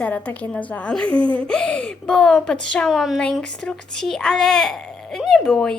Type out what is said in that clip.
Tak je nazwałam. Bo patrzałam na instrukcji, ale nie było.